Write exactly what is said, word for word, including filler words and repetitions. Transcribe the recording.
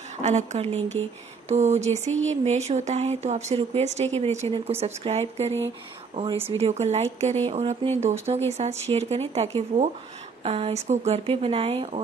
अलग कर लेंगे। तो जैसे ये मैश होता है तो आपसे रिक्वेस्ट है कि मेरे चैनल को सब्सक्राइब करें और इस वीडियो को लाइक करें और अपने दोस्तों के साथ शेयर करें ताकि वो इसको घर पे बनाएं। और।